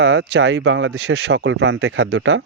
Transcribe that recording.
চাই বাংলাদেশের সকল প্রান্তে খাদ্যটা।